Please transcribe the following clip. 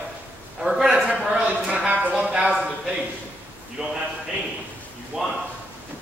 I regret I temporarily do not have the 1,000 to pay you. You don't have to pay me. You won.